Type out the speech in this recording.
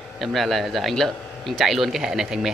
Đâm ra là giờ anh lỡ, anh chạy luôn cái hệ này thành 12.